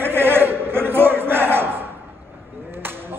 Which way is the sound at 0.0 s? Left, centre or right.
Right.